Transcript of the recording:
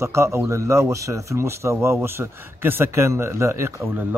او لا، واش في المستوى، واش كسكن لائق او لا.